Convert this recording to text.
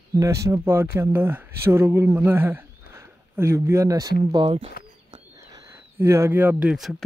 National park के अंदर शोरगुल मना है, अयूबिया नेशनल पार्क। ये आगे आप देख सकते।